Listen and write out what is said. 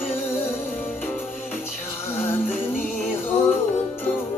चांदनी हो तुम।